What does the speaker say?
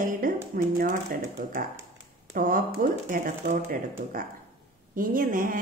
Side മുന്നോട്ടെടുക്കുക, top ഇടത്തോട്ടെടുക്കുക. ഇനി.